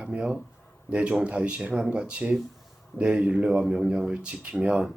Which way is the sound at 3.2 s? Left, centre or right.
Centre.